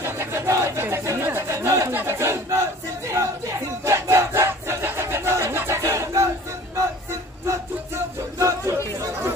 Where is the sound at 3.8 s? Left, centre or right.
Right.